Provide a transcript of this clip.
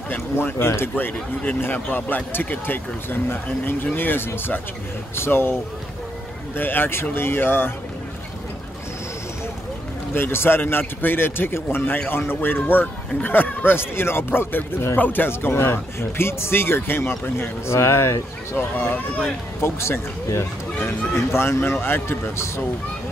Then weren't integrated. You didn't have black ticket takers and engineers and such. So they actually they decided not to pay their ticket one night on the way to work and got arrested. You know, there was protest going on. Pete Seeger came up in here to see. So the great folk singer and environmental activist. So.